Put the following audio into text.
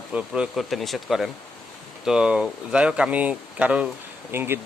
প্রয়োগ করতে নিষেধ করেন। তো যাই হোক, আমি কারোর ইঙ্গিত।